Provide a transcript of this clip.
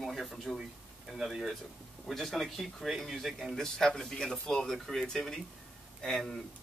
Won't hear from Julie in another year or two. We're just going to keep creating music, and this happened to be in the flow of the creativity, and